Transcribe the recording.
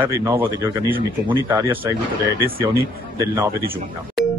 Il rinnovo degli organismi comunitari a seguito delle elezioni del 9 di giugno.